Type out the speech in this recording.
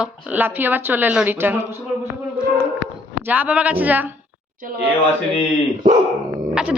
লাফিয়ে আবার চলে এলো রিটার্ন। যা বাবার কাছে যা। কেউ আসেনি। আচ্ছা।